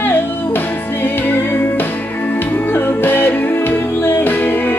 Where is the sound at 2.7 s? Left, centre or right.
Left.